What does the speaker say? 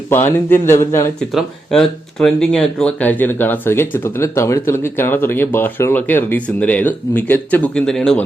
Pan Indian ലെവലിലാണ് ചിത്രം trending ആയിട്ടുള്ള കാഴ്ചയാണ് കാണാൻ സാധിക്കുക. ചിത്രത്തിന്റെ തമിഴ്, തെലുങ്ക്, കന്നഡ തുടങ്ങിയ ഭാഷകളിലൊക്കെ റിലീസ് ഇന്നലെയായത്. മികച്ച ബുക്കിംഗ് തന്നെയാണ്.